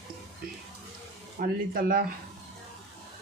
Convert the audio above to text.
மல்லித்தழை.